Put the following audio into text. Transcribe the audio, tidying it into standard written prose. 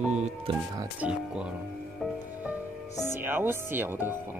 等它结果了。小小的黄。